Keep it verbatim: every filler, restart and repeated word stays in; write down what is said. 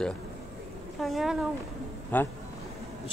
Tanıyorum. Ha?